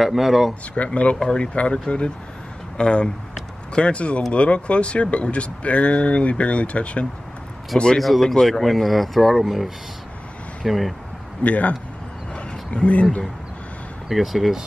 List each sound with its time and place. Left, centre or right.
0.0 s speech: centre
1.4 s speech: left
7.7 s speech: centre
8.0 s speech: centre
11.4 s speech: left
12.4 s wild animals: left
14.0 s speech: centre